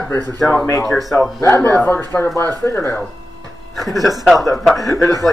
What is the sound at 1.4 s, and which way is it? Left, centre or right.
Speech, left.